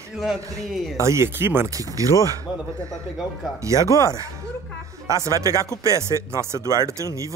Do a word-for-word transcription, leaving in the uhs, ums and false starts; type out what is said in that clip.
Pilantrinha. Aí, aqui, mano, que virou? Mano, eu vou tentar pegar o caco. E agora? Puro caco. Ah, você vai pegar com o pé. Você... Nossa, Eduardo tem um nível.